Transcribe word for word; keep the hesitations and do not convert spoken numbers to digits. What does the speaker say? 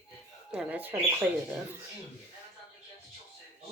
Evet, şöyle koyuyoruz.